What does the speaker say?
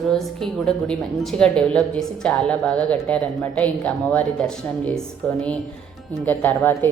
రోజుకి కూడా గుడి మంచిగా డెవలప్ చేసి చాలా బాగా కట్టారనమాట. ఇంకా అమ్మవారి దర్శనం చేసుకొని ఇంకా తర్వాత.